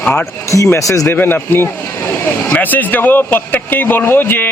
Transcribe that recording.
আর কি মেসেজ দেবেন আপনি? মেসেজ দেবো, প্রত্যেককেই বলবো যে।